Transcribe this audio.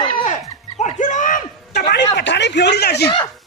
પરશુરામ, તમારી પથારી ફેરવી નાખી.